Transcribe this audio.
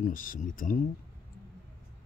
놓습니다.